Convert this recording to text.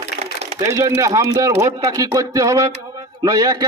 সেই জন্য হামদের ভোটটা কি করতে হবে না এক।